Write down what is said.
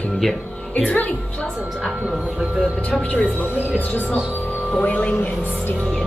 Can get. It's really pleasant at the moment. Like the temperature is lovely. It's just not boiling and sticky.